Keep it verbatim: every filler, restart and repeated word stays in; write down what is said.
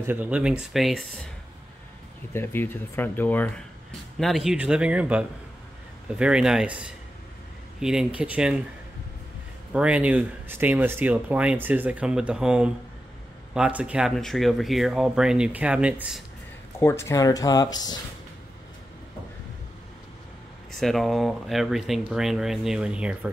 To the living space, get that view to the front door. Not a huge living room, but, but very nice. Heat-in kitchen, brand new stainless steel appliances that come with the home. Lots of cabinetry over here, all brand new cabinets, quartz countertops. Like I said, all everything brand, brand new in here for